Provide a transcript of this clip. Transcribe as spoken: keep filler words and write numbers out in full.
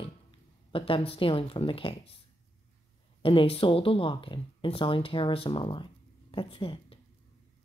But them stealing from the case. And they sold the lock-in and selling terrorism online. That's it.